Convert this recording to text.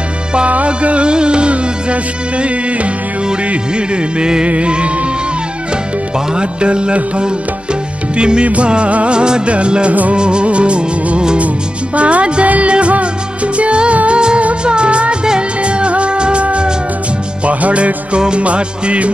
पागल जस्तै उडी हिँड्ने बादल हौ तिमी बादल हौ, बादल हो त्यो बादल हो। पहाडको माथि।